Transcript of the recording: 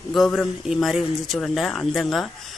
గోపురం ఈ మరి ఉంది చూడండి అందంగా.